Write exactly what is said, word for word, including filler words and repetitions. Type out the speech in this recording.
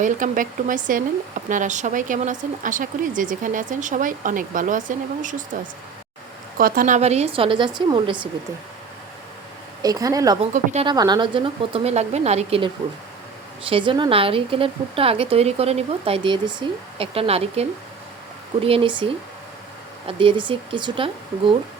Welcome back to my channel. আপনারা সবাই কেমন আছেন? আশা করি যে যেখানে আছেন সবাই অনেক ভালো আছেন এবং সুস্থ আছেন। কথা না বাড়িয়ে চলে যাচ্ছি মূল রেসিপিতে। এখানে লবঙ্গ পিঠাটা বানানোর জন্য প্রথমে লাগবে নারিকেলের পুর। সেজন্য নারিকেলের পুরটা আগে তৈরি করে নিব। তাই দিয়ে দিছি একটা নারিকেল কুড়িয়ে নিছি, আর দিয়ে দিছি কিছুটা গুড়।